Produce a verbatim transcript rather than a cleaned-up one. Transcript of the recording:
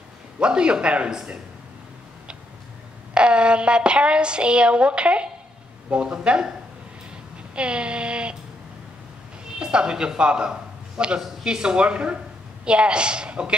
What do your parents do? Uh, my parents are a worker. Both of them? Mm. Let's start with your father. What does he's a worker? Yes. Okay.